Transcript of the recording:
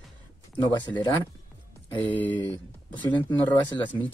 No va a acelerar. Posiblemente no rebase las 1000.